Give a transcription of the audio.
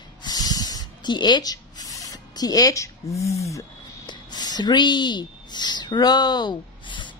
T H T H Z. 3 throw.